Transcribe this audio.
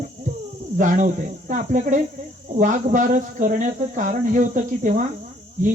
जाणवते. तर आपल्याकडे वाघबारस करण्याचं कारण हे होतं की तेव्हा ही.